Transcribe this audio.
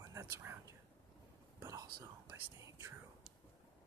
That's around you, but also by staying true.